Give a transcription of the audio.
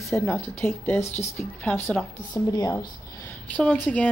Said not to take this, just to pass it off to somebody else. So once again,